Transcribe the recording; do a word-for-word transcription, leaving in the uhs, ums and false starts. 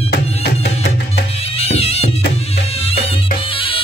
(no speech)